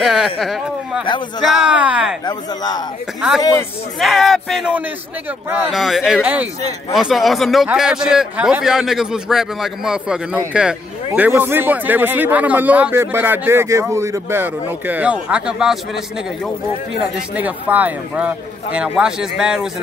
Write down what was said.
Oh my That was a God. lie. That was a lie. I was snapping on this nigga, bro. Nah, hey, on some no cap shit, both of y'all niggas was rapping like a motherfucker, no cap. They was sleep on him a little bit, but I did give Hooli the battle, no cap. Yo, I can vouch for this nigga, Yo Boy Peanut, this nigga fire, bro. And I watched his battles and